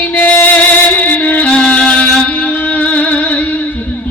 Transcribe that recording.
แน่นาย จะดี